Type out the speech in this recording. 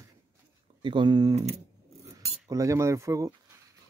Y con la llama del fuego.